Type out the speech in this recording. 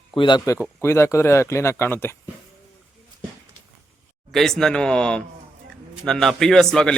ಕುಯ್ದಾಕ್ಬೇಕು. ಕುಯ್ದಾಕಿದ್ರೆ ಕ್ಲೀನಾಗಿ ಕಾಣುತ್ತೆ. ಗೈಸ್, ನಾನು ನನ್ನ ಪ್ರೀವಿಯಸ್ ವ್ಲಾಗಲ್ಲಿ.